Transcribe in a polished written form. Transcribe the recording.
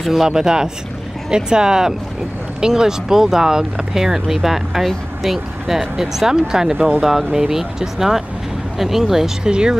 In love with us. It's a English bulldog apparently, but I think that it's some kind of bulldog maybe, just not an English, because you're